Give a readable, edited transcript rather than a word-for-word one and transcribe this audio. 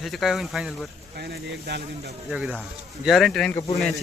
ह्याचे काय होईल फायनल वर? फायनल 1.10ला देऊन टाकू. 1.10. गॅरंटी राहील का पूर्ण यांची?